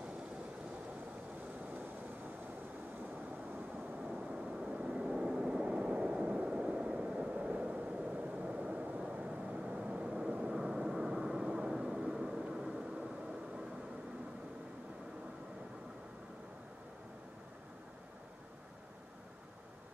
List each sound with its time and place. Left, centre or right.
4.1 s vehicle: right